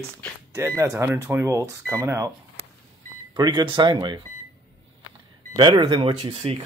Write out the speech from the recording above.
It's dead nuts, 120 volts coming out. Pretty good sine wave. Better than what you see.